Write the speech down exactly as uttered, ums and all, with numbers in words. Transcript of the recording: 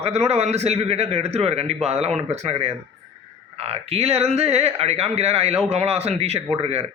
பக்கத்தோட வந்து செல்ஃபி கிட்ட எடுத்துருவார் கண்டிப்பாக, அதெல்லாம் ஒன்றும் பிரச்சனை கிடையாது. கீழே இருந்து அப்படி காமிக்கிறார், I love Kamal Haasan T shirt போட்டிருக்காரு.